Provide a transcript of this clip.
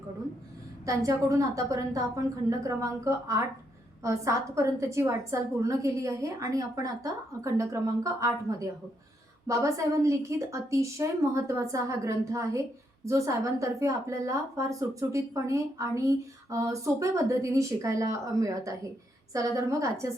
कडून त्यांच्याकडून आतापर्यंत आपण खंड क्रमांक 8 7पर्यंतची वाटचाल पूर्ण केली आहे आणि आपण आता खंड क्रमांक 8मध्ये आहोत. बाबासाहेबांनी लिखित अतिशय महत्त्वाचा हा ग्रंथ आहे, जो साहेबांतर्फे आपल्याला फार सुटसुटीतपणे आणि सोप्या पद्धतीने शिकायला मिळत आहे. चला तर मग आजच्या.